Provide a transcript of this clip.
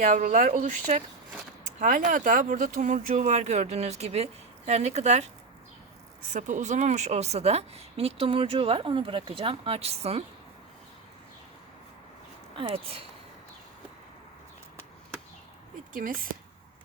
Yavrular oluşacak. Hala da burada tomurcuğu var gördüğünüz gibi. Her ne kadar sapı uzamamış olsa da minik tomurcuğu var. Onu bırakacağım. Açsın. Evet. Bitkimiz.